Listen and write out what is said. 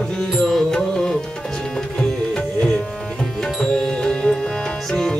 लियो, जिनके हृदय।